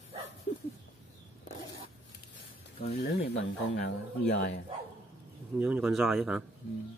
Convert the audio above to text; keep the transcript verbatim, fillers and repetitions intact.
Con lớn này bằng con nào, con giòi à? Giống như con roi ấy phải không? Ừ.